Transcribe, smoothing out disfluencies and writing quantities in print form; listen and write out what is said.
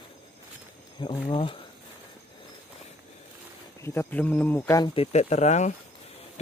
Ya Allah. Kita belum menemukan titik terang.